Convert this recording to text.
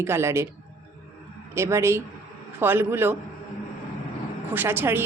কালারের। এবার এই ফলগুলো খোসা ছাড়িয়ে।